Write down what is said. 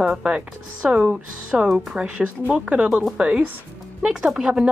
Perfect. So, so precious. Look at her little face. Next up we have another